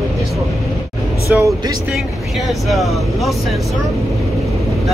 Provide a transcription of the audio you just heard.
With this one. So this thing has a loss sensor.